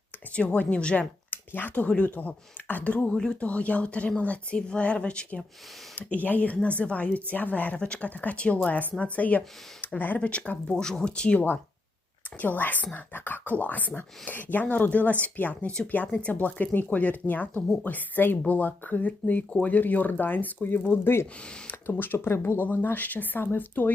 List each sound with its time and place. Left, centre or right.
0.3 s speech: left
1.3 s speech: left
9.8 s a sound: left
10.2 s speech: centre
11.3 s speech: left